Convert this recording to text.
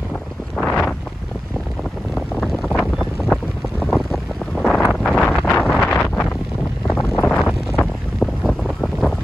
(no speech)